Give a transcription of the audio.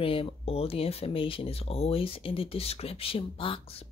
All the information is always in the description box.